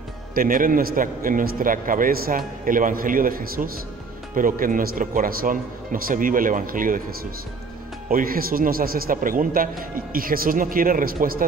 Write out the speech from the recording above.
Tener en nuestra cabeza el Evangelio de Jesús, pero que en nuestro corazón no se vive el Evangelio de Jesús. Hoy Jesús nos hace esta pregunta y Jesús no quiere respuestas.